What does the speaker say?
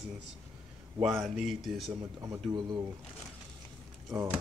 Why I need this. I'm gonna do a little.